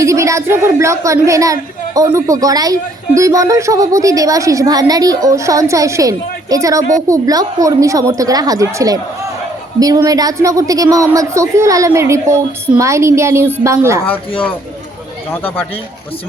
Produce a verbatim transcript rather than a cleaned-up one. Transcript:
BJP Rajnagar block convener Anup Garai, দুই মণ্ডল সভাপতি দেবাশিস ভান্ডারী ও সঞ্চয় সেন, এছাড়াও বহু ব্লক কর্মী সমর্থকেরা হাজির ছিলেন। বীরভূমের রাজনগর থেকে মোহাম্মদ সফিউল আলমের report, smile India news Bangla. ভারতীয় জনতা পার্টি পশ্চিম।